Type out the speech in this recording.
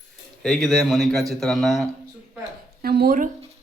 ಹೇಗಿದೆ ಮೋನಿಕಾ ಚಿತ್ರಾನ್ನ? ನಮ್ಮೂರು.